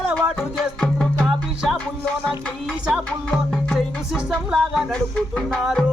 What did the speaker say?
అలవాటు చేస్తుండ్రు. కాఫీ షాపుల్లోన కిల్లి షాపుల్లో చైను సిస్టమ్ లాగా నడుపుతున్నారు.